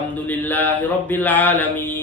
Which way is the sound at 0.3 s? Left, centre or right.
Centre.